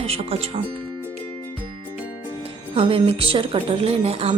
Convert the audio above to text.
શકો છો. હવે મિક્સચર કટર લઈને આ.